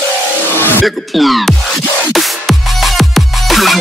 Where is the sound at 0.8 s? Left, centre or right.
Centre.